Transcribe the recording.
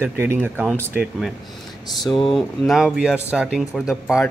The trading account statement. So now we are starting for the part.